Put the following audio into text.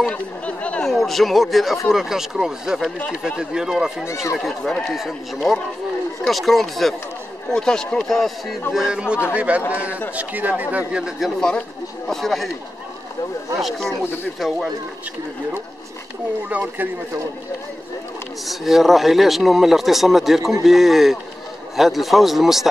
والجمهور ديال افورار كنشكروه بزاف على الالتفاته ديالو، راه فين مشينا كيتبعنا كيساند الجمهور، كنشكروهم بزاف. وتنشكروا حتى السيد المدرب على التشكيلة اللي دار ديال الفريق السي رحيلي، كنشكروا المدرب حتى هو على التشكيلة ديالو، وله الكلمة حتى هو. السي الرحيلي، شنو هما الارتسامات ديالكم بهذا الفوز المستحق؟